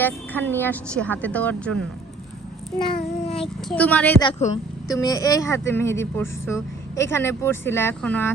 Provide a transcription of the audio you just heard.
একখান নিয়ে আসছি হাতে দেওয়ার জন্য। তোমার এই দেখো, তুমি এই হাতে মেহেদি পরছো, এখানে পরছিলে, এখনো।